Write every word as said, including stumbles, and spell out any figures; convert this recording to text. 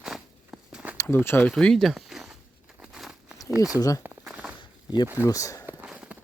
Вивчають угіддя. І це вже є плюс.